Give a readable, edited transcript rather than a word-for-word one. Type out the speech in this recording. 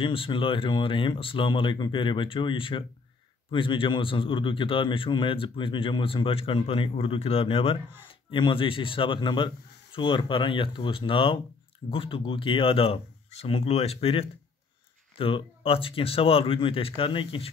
بسم اللہ الرحمن الرحیم۔ السلام علیکم پیارے بچو، یہِ چھِ پٲنٛژمہِ جمٲژ ہٕنٛز اُردو کِتاب۔ مےٚ چھُ اُمید زِ پٲنٛژمہِ جمٲژ ہٕنٛدۍ بچہٕ کَڑن پَنٕنۍ اُردو کِتاب نٮ۪بر۔ اَمہِ منٛز ٲسۍ أسۍ سبق نمبر 4 پَران، یَتھ اوس ناو گفتگو کے آداب۔ سُہ مۄکلو اَسہِ پٔرِتھ۔ تہٕ اَتھ چھِ کینٛہہ سوال روٗدۍمٕتۍ اَسہِ کَرنَے، کینٛہہ چھِ۔